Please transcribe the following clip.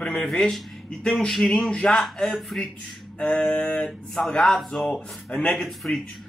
Primeira vez e tem um cheirinho já a fritos, a salgados ou a nuggets fritos.